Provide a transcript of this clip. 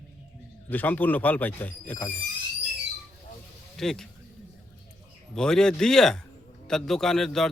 যদি সম্পূর্ণ ফল পাইতে হয় এ কাজে, ঠিক ভরে দিয়ে তার দোকানের।